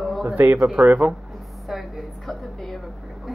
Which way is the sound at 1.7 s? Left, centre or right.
Centre.